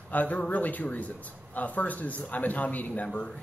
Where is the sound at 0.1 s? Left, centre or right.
Left.